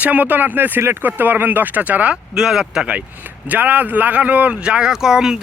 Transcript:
ইচ্ছা মতন আপনি সিলেক্ট করতে পারবেন 10টা চারা 2000 টাকায়। যারা লাগানোর জায়গা কম,